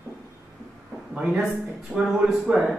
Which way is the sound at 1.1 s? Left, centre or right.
Centre.